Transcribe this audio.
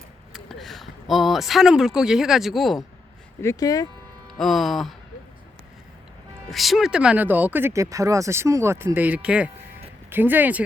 사는 물고기 해가지고 이렇게 심을 때만 해도 엊그저께 바로 와서 심은 것 같은데 이렇게 굉장히.